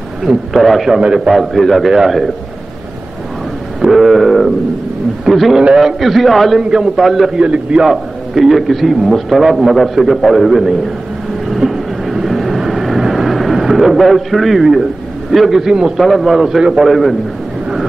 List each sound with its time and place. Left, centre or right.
0.5 s a man's voice: centre
1.0 s a man's voice: centre
1.3 s a man's voice: centre
3.9 s a man's voice: centre
6.6 s a man's voice: centre
7.0 s a man's voice: centre
7.3 s a man's voice: centre
7.8 s a man's voice: centre
11.4 s vehicle: centre
15.3 s a man's voice: centre